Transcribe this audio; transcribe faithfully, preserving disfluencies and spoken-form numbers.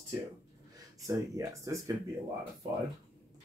Too. So yes, this could be a lot of fun.